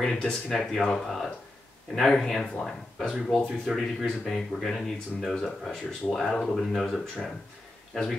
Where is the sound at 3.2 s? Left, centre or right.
Centre.